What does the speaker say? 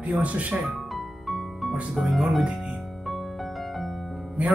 He wants to share what's going on within him. May.